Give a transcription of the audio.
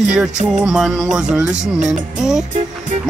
Hear true man wasn't listening. Eh?